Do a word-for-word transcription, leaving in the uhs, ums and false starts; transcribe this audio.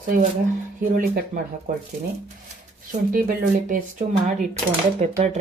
So ಇವಾಗ ಈರುಳ್ಳಿ cut ಮಾಡಿ ಹಾಕ್ಕೊಳ್ತೀನಿ. ಶುಂಠಿ ಬೆಳ್ಳುಳ್ಳಿ ಪೇಸ್ಟು ಮಾಡಿ ಇಟ್ಕೊಂಡೆ, ಪೆಪ್ಪರ್.